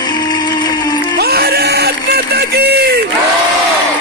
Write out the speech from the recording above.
Bharat माता की।